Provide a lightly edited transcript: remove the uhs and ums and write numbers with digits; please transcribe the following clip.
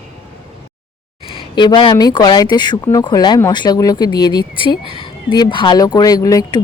এবার আমি কড়াইতে শুকনো খোলায় মশলাগুলোকে দিয়ে দিচ্ছি, দিয়ে ভালো করে এগুলো একটু